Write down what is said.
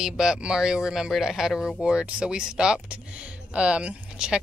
But Mario remembered I had a reward, so we stopped, checked.